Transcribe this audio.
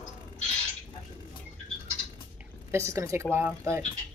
This is going to take a while, but.